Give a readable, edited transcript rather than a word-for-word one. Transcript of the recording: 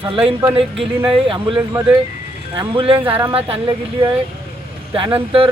Saline पण एक गेली नाही ॲम्ब्युलन्समध्ये. ॲम्ब्युलन्स आरामात आणल्या गेली आहे. त्यानंतर.